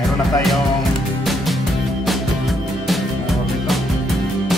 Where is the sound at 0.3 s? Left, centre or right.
Centre.